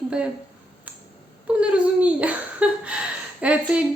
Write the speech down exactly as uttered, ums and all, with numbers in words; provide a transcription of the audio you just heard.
Якби повне розуміння. Це як.